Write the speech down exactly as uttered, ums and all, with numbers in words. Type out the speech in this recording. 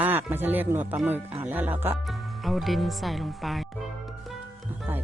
ากไม่ใช่เรียกหนวดปลาหมึกอ่าแล้วเราก็ เอาดินใส่ลงไป ใส่